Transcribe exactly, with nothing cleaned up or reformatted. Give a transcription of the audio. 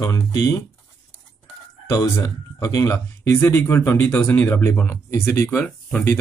Twenty thousand, ஓகேங்களா? Z equal twenty thousand இதில் apply பண்ணும். Z equal twenty.